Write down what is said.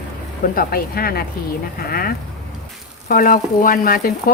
คนต่อไปอีก 5 นาทีนะคะ พอเรากวนมาจนครบ